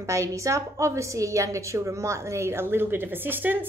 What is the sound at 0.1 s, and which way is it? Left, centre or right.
A woman's voice, right.